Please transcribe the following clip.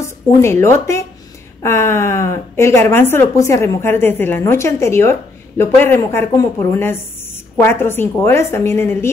Un elote. El garbanzo lo puse a remojar desde la noche anterior. Lo puede remojar como por unas 4 o 5 horas también en el día.